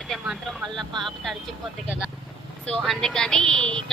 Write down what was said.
అయితే మాత్రం మళ్ళీ పాప తడిచిపోద్ది కదా, సో అందుకని.